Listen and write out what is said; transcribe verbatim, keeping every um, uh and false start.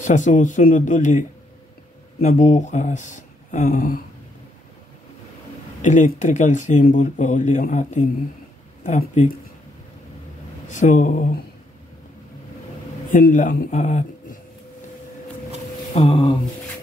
Sa susunod uli na bukas, uh, electrical symbol pa uli ang ating topic. So, yan lang at uh,